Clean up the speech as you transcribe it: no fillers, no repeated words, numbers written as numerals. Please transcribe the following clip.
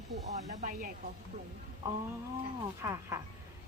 พูอ่อนและใบใหญ่กว่าฮกหลง อ๋อ ค่ะค่ะ